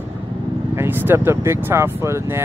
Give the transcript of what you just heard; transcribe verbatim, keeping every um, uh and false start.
And he stepped up big time for the Nationals.